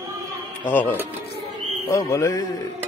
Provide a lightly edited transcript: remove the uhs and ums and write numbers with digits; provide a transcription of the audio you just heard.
ओ भले।